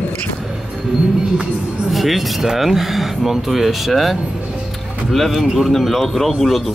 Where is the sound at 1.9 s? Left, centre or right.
Centre.